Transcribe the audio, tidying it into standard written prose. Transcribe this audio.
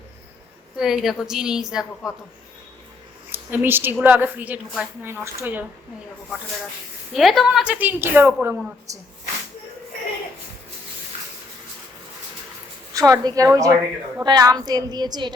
তো এই দেখো জিনিস দেখো কত, এই মিষ্টিগুলো আগে ফ্রিজে ঢোকায়, নয় নষ্ট হয়ে যাবে। এই দেখো কাঁঠালের আঁশ, এ তো মনে হচ্ছে 3 কিলোর ওপরে মনে হচ্ছে। সর দিকে আর ওই যে ওটায় আম তেল দিয়েছে এটা।